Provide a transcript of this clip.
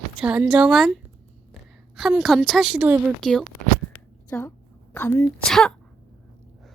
자, 안정환 한 감차 시도해볼게요. 자, 감차!